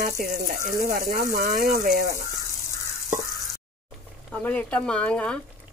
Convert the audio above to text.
ഇടണ്ട എന്ന് പറഞ്ഞാൽ മാങ്ങ വേവണം. നമ്മളിട്ട മാങ്ങ.